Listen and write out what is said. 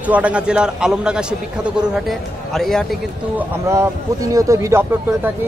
চুয়াডাঙ্গা জেলার আলমডাঙ্গা সে বিখ্যাত গরুর হাটে। আর এই হাটে কিন্তু আমরা প্রতিনিয়ত ভিডিও আপলোড করে থাকি।